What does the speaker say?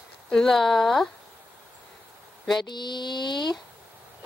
เหรอ Ready?